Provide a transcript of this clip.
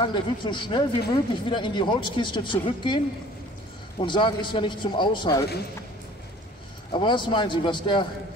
Der wird so schnell wie möglich wieder in die Holzkiste zurückgehen und sagen, ist ja nicht zum Aushalten. Aber was meinen Sie, was der